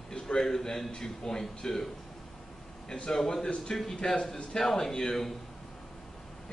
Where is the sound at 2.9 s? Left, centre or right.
Left.